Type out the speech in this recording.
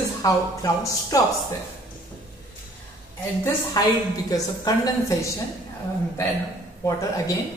This is how cloud stops there. At this height, because of condensation, then water again